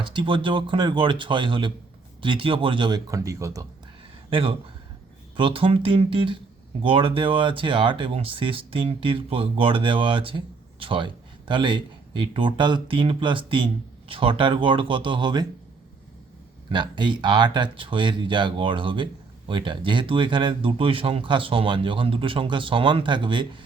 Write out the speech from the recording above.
পাঁচটি পর্যবেক্ষণের গড় 6 হলে তৃতীয় পর্যবেক্ষণটি কত? দেখো, প্রথম তিনটির গড় দেওয়া আছে 8 এবং শেষ তিনটির গড় দেওয়া আছে 6। তাহলে এই টোটাল 3 প্লাস 3 6টার গড় কত হবে? না, এই 8 আর 6-এর যা গড় হবে ওইটা। যেহেতু এখানে দুটোই সংখ্যা সমান, যখন দুটো সংখ্যা সমান থাকবে।